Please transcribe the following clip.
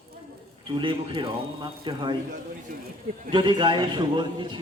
চুলে মুখে রং মাখতে হয়, যদি গায়ে সুগন্ধি।